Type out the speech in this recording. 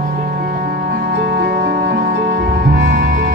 (no speech)